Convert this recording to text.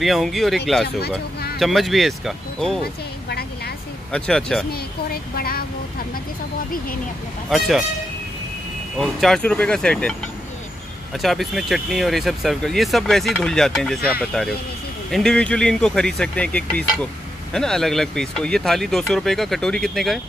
होंगी और एक गिलास होगा, चम्मच भी है इसका। ओ एक बड़ा गिलास है। अच्छा अच्छा। इसमें एक और एक बड़ा वो थर्मस जैसा, वो अभी है नहीं अपने पास। अच्छा, और 400 रुपये का सेट है। अच्छा, आप इसमें चटनी और ये सब सर्व कर, ये सब वैसे ही धुल जाते हैं जैसे आप बता रहे हो। इंडिविजुअली इनको खरीद सकते हैं एक एक पीस को, है ना, अलग अलग पीस को। ये थाली 200 रुपये का, कटोरी कितने का है?